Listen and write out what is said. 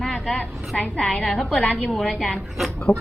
มากก็สายๆหน่อยเขาเปิดร้านกี่โมงนะอาจารย์ เขา